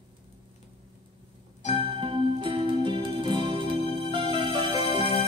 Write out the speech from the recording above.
(no speech)